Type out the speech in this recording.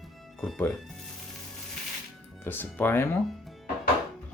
Крупи. Висипаємо.